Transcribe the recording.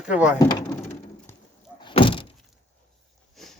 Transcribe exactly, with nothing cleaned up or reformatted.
Закриваємо.